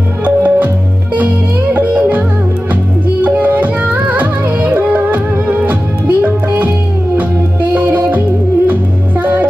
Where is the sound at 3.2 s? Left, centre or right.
Right.